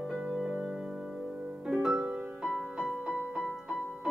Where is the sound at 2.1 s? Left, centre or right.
Centre.